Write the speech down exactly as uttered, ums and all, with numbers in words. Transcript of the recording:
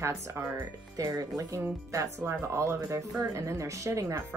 Cats are, they're licking that saliva all over their fur, and then they're shedding that fur.